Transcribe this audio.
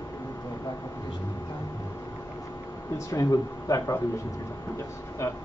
With backpropagation through time? It's trained with backpropagation through time, yes.